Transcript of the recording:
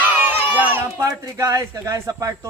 Yan, ang part 3 guys, kagaya sa part 2.